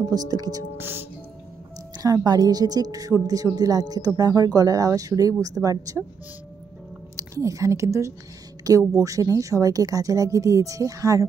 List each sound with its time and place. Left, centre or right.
0.1 s speech: right
0.7 s speech: right
2.0 s speech: right
7.2 s speech: right